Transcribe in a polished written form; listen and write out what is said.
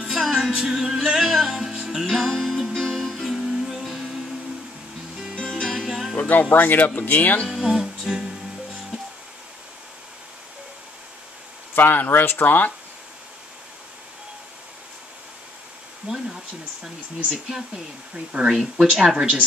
Find true love along the broken road. We're going to bring it up again. Fine restaurant. One option is Sonny's Music Cafe and Creperie, which averages